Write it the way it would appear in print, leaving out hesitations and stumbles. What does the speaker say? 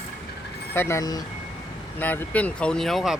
คันนั้นน่าจะเป็นข้าวเหนียวครับ